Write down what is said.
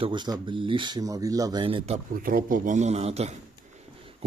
Questa bellissima villa veneta, purtroppo abbandonata.